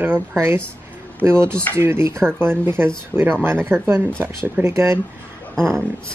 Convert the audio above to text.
Of a price, we will just do the Kirkland because we don't mind the Kirkland. It's actually pretty good.